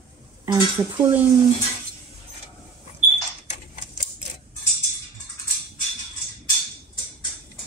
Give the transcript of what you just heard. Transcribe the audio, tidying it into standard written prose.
And the pulling.